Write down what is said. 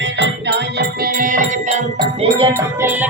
நியாயம் மேலே இருக்கட்டும். நீங்கள்.